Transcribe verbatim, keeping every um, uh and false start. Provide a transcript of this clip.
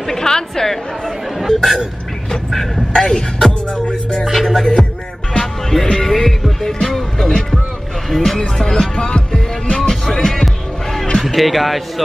The concert. Hey, cold out wristbands looking like a hitman. Yeah, they hate, but they broke though. And when it's time to pop, they have no show. Okay guys, so.